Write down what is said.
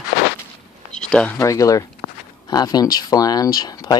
Just a regular half-inch flange pipe.